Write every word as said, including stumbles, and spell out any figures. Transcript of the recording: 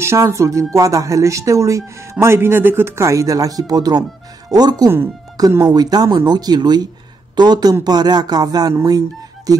Șanțul din coada Heleșteului mai bine decât caii de la hipodrom. Oricum, când mă uitam în ochii lui, tot îmi părea că avea în mâini.